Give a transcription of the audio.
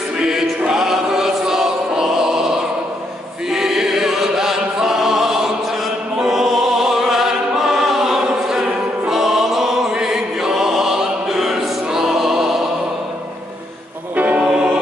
We traverse afar, field and fountain, moor and mountain, following yonder star.